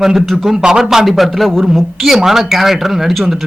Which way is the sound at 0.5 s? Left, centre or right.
Right.